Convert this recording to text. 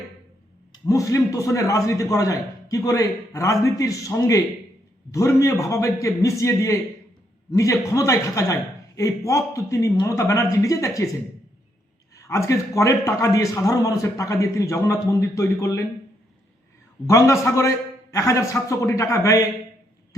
মুসলিম তোষণের রাজনীতি করা যায়, কি করে রাজনীতির সঙ্গে ধর্মীয় ভাবাবেগকে মিশিয়ে দিয়ে নিজে ক্ষমতায় থাকা যায়, এই পথ তো তিনি মমতা ব্যানার্জি নিজে দেখিয়েছেন। আজকে করের টাকা দিয়ে, সাধারণ মানুষের টাকা দিয়ে তিনি জগন্নাথ মন্দির তৈরি করলেন। গঙ্গাসাগরে 1700 কোটি টাকা ব্যয়ে।